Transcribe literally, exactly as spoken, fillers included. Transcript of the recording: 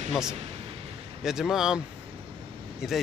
نصر. يا جماعة، إذا.